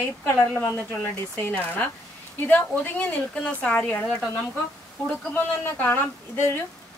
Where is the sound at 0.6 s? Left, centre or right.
Left.